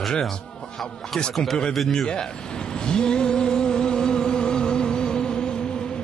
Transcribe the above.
Qu'est-ce qu'on peut rêver de mieux?